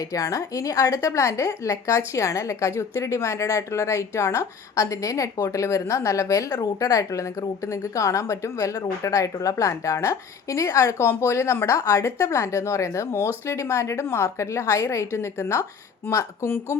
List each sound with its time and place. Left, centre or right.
0.0 s a woman's voice: left
10.9 s a woman's voice: left